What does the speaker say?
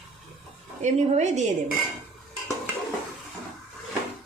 এমনিভাবেই দিয়ে দেব।